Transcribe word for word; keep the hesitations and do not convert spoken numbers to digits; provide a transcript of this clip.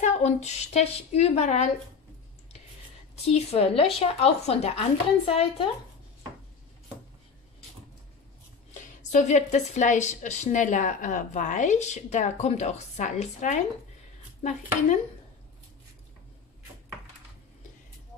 Und steche überall tiefe Löcher, auch von der anderen Seite. So wird das Fleisch schneller äh, weich. Da kommt auch Salz rein nach innen.